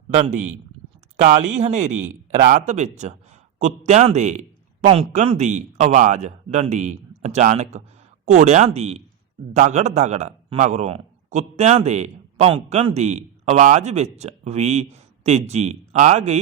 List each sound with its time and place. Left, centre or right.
0.2 s a man's voice: right